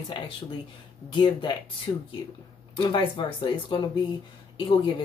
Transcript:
To actually give that to you, and vice versa. It's going to be equal give.